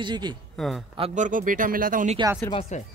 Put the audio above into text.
जी की। हाँ। अकबर को बेटा मिला था उन्हीं के आशीर्वाद से।